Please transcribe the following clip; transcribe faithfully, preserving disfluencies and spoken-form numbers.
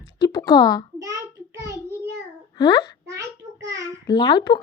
কি পোকা? হ্যাঁ, লাল পোকা।